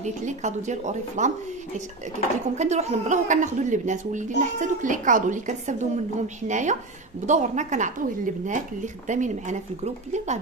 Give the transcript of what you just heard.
Les cadeaux ديال اوريفلام، حيت قلت لكم كنديروا واحد المبلغ وكناخذوا للبنات، ولينا حتى دوك les cadeaux اللي كنستافدوا منهم حنايا بدورنا كنعطيوه للبنات اللي خدامين معنا في ال groupe اللي.